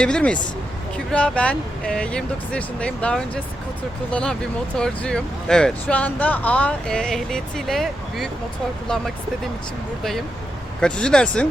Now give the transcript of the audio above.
Tanıyabilir miyiz? Kübra ben, 29 yaşındayım. Daha önce scooter kullanan bir motorcuyum. Evet. Şu anda A ehliyetiyle büyük motor kullanmak istediğim için buradayım. Kaçıncı dersin?